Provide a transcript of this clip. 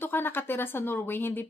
Dito ka nakatira sa Norway, hindi